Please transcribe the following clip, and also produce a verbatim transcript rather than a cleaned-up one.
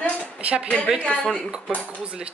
Ich habe hier ein Bild gefunden. Guck mal, wie gruselig.